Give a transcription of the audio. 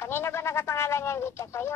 Kanino ba nakapangalan yung Gcash? Sa'yo?